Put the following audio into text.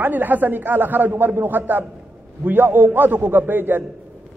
عن الحسن قال خرج عمر بن الخطاب guyyaa oowwaa tokko gabbayee jedhan.